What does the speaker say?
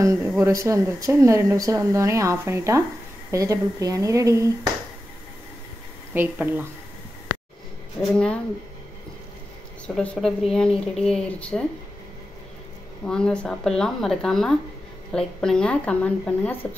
ஒரு விசில் வந்துருச்சு. இன்னும் 2 விசில் வந்தோடனே ஆஃப் பண்ணிட்டா vegetable biryani ready. Wait பண்ணலாம். இருங்க, சுட சுட பிரியாணி ரெடி ஆயிருச்சு. வாங்க சாப்பிட்லாம். மறக்காமல் லைக் பண்ணுங்கள், கமெண்ட் பண்ணுங்கள்,